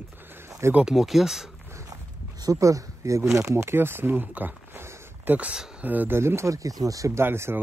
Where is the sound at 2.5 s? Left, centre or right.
Right.